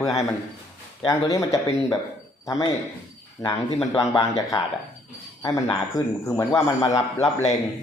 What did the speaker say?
พื่อให้มัน ยางตัวนี้มันจะเป็นแบบทำให้หนังที่มันบางๆจะขาดอ่ะ ให้มันหนาขึ้นคือเหมือนว่ามันมารับแรง